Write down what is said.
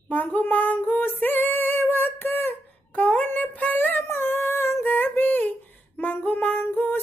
मांगू मांगू सेवक कौन फल मांगबी, मांगू मांगू।